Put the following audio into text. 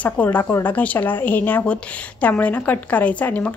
कोरडा कोरडा घशाला हे नाही होत, त्यामुळे ना कट करायचं आणि मग.